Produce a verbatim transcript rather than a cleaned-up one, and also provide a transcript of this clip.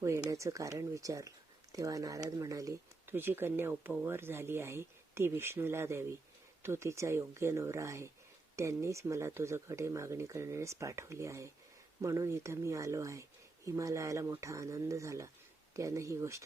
व येण्याचं कारण विचारलं. तेव्हा नारद म्हणाले, तुझी कन्या उपवर झाली आहे, ती विष्णूला द्यावी. तो तिचा योग्य नवरा आहे. त्यांनीच मला तुझ्याकडे मागणी करण्यास पाठवले आहे, म्हणून इथं मी आलो आहे. हिमालयाला मोठा आनंद झाला. त्यानं ही गोष्ट.